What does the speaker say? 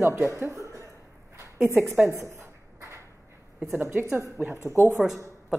Objective. It's expensive. It's an objective, we have to go for it, but